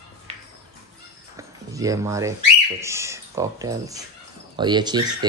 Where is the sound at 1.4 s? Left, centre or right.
Centre.